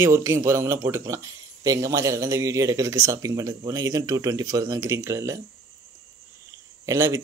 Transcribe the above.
Working போகிறவங்களாம் போட்டுக்கலாம். இப்போ எங்கள் மாதிரி இந்த வீடியோ எடுக்கிறதுக்கு ஷாப்பிங் பண்ணுறதுக்கு போகலாம். இதுவும் 224 தான், க்ரீன் கலரில். எல்லாம்.